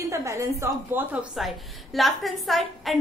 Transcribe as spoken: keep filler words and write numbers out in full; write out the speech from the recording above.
The balance of both of side, left hand side and